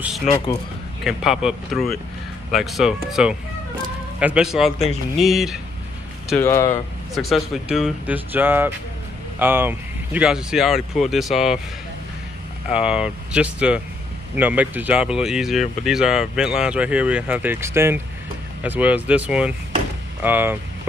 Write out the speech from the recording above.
Snorkel can pop up through it like so. So that's basically all the things you need to successfully do this job. You guys can see I already pulled this off just to make the job a little easier. But these are our vent lines right here. We have to extend, as well as this one. But